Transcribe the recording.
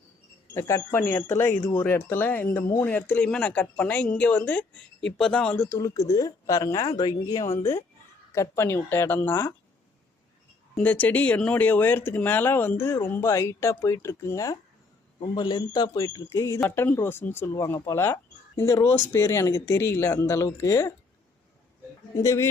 இந்த கட் பண்ண இடத்துல, இது ஒரு இடத்துல, இந்த 3 இடத்துலையுமே நான் கட் பண்ணேன். இங்கே வந்து இப்போ தான் வந்து துளுக்குது பாருங்கள். இதோ இங்கேயும் வந்து கட் பண்ணி விட்ட இடம்தான். இந்த செடி என்னுடைய உயரத்துக்கு மேலே வந்து ரொம்ப ஹைட்டாக போயிட்டுருக்குங்க. ரொம்ப லென்த்தாக போயிட்டுருக்கு. இது பட்டன் ரோஸ்ன்னு சொல்லுவாங்க போல். இந்த ரோஸ் பேர் எனக்கு தெரியல அந்த அளவுக்கு. இந்த வீ.